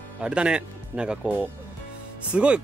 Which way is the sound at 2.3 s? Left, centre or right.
Centre.